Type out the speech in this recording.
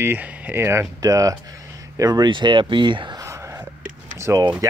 And everybody's happy. So yeah.